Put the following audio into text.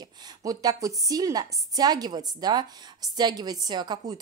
Вот так вот сильно стягивать, да, стягивать какую-то.